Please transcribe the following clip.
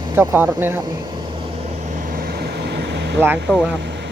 เจ้าของรถนี่ครับนี่ ล้างตู้ครับ